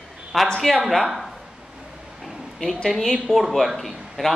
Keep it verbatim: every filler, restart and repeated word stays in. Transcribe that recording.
আজকে আমরা এইটা নিয়েই পড়বো আর কি।